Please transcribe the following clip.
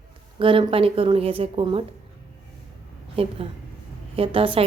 गरम पाणी करून घ्यायचं आहे कोमट. हे पहा, हे आता साईड.